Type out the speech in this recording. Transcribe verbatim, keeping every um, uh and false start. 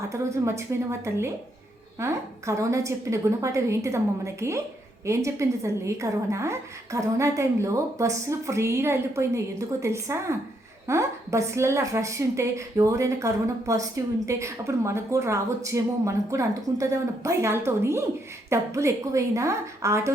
పాత రోజులు మర్చిపోయినవా తల్లి? ఆ? కరోనా చెప్పిన గుణపాఠం ఏంటిదమ్మా మనకి? ఏం చెప్పింది తల్లి కరోనా? కరోనా టైంలో బస్సులు ఫ్రీగా వెళ్ళిపోయినాయి, ఎందుకో తెలుసా? ఆ? బస్సులలో రష్ ఉంటే, ఎవరైనా కరోనా పాజిటివ్ ఉంటే అప్పుడు మనకు కూడా రావచ్చేమో, మనకు కూడా అంటుకుంటుందేమో అన్న భయాలతోని డబ్బులు ఎక్కువైనా ఆటో.